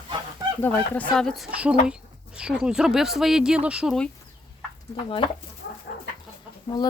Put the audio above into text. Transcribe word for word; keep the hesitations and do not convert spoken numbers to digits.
Давай, красавець, шуруй, шуруй. Зробив своє діло, шуруй. Давай. Молодець.